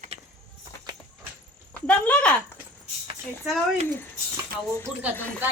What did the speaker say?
दमला का? चला वहिनी. अहो, गुडघा.